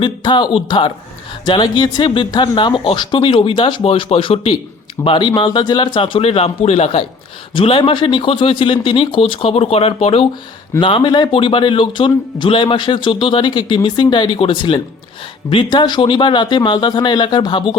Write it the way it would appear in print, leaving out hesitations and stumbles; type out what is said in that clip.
বৃদ্ধা উদ্ধার। জানা গিয়েছে, বৃদ্ধার নাম অষ্টমী রবিদাস, বয়স 65, বাড়ি মালদা জেলার চাঁচলের রামপুর এলাকায়। জুলাই মাসে নিখোঁজ হয়েছিলেন তিনি। খোঁজ খবর করার পরেও না মেলায় পরিবারের লোকজন জুলাই মাসের 14 তারিখ একটি মিসিং ডায়েরি করেছিলেন। বৃদ্ধা শনিবার রাতে মালদা থানা এলাকার ভাবুক।